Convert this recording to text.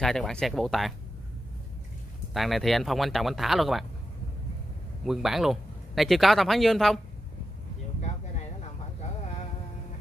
Cho các bạn xem cái bộ tàn. Tàn này thì anh Phong anh trồng anh thả luôn các bạn. Nguyên bản luôn. Này chiều cao tầm khoảng nhiêu anh Phong? Chiều cao cái này nó nằm khoảng cỡ.